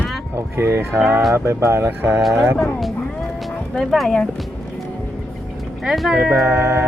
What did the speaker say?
โอเคครับบ๊ายบายแล้วครับ บ๊ายบายนะบ๊ายบายยัง บ๊ายบาย บ๊ายบาย